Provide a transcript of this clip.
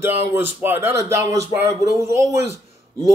Downward spiral, not a downward spiral, but it was always